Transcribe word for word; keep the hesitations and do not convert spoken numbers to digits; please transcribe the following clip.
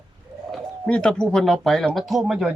มีแต่ผู้เพิ่นเอาไปแล้วมาโทรมา